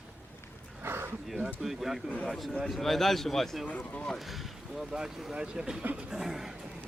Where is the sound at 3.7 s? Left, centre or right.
Left.